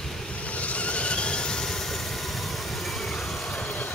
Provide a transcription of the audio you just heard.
(no speech)